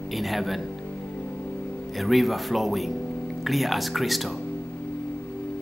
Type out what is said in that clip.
In heaven, a river flowing, clear as crystal.